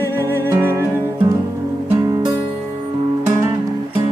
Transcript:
(no speech)